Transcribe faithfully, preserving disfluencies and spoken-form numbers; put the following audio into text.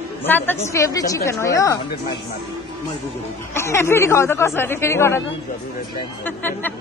सार्थक favourite chicken हो यो। Hundred miles माथि। फेरि खाउ त कसरी, फेरि गर त। रेड।